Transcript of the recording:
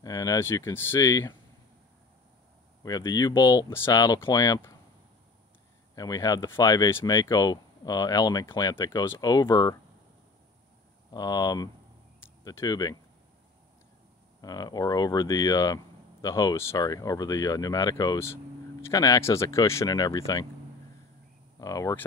And as you can see, we have the U-bolt, the saddle clamp, and we have the 5/8 Meyco element clamp that goes over the tubing, or over the hose, sorry, over the pneumatic hose, which kind of acts as a cushion and everything. Works